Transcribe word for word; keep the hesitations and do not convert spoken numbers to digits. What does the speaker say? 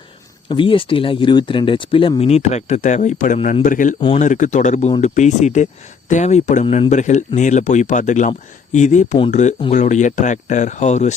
விஎஸ்டியில் இருபத்தி ரெண்டு ஹெச்பியில் mini tractor தேவைப்படும் நண்பர்கள் ஓனருக்கு தொடர்பு கொண்டு பேசிட்டு தேவைப்படும் நண்பர்கள் நேரில் போய் பார்த்துக்கலாம். இதே போன்று உங்களுடைய டிராக்டர், ஹார்வெஸ்டர்.